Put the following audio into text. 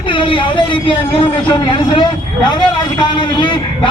ಇದರಲ್ಲಿ ಯಾವುದೇ ರೀತಿಯ ಮೀನಮೇಷವನ್ನು ಎಣಿಸದೆ, ಯಾವುದೇ ರಾಜಕಾರಣವಿರಲಿ.